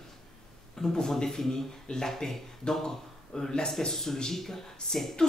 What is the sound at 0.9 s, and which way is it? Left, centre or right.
Speech, left.